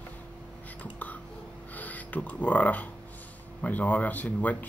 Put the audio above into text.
Stouk, stouk, voilà. Ils ont renversé une boîte.